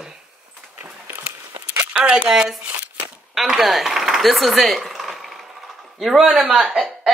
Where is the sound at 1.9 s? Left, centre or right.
Centre.